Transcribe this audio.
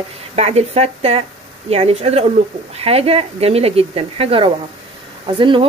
بعد الفته، يعني مش قادرة أقول لكم حاجة جميلة جدا، حاجة روعه. أظن هو.